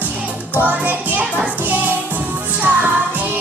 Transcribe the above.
Коники паски, шаблі.